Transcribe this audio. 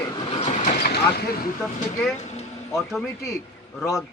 আখের ভিতর থেকে অটোমেটিক রস।